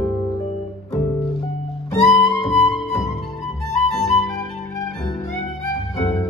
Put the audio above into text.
(no speech)